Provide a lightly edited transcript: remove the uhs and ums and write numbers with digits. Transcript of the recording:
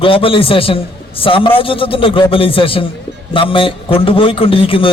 Globalisation, സാമ്രാജ്യത്വത്തിന്റെ globalisation നമ്മെ കൊണ്ടുപോയിക്കൊണ്ടിരിക്കുന്നത്.